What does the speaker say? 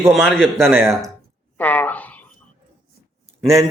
నీకు మాట చెప్తానయ్యా. నేను.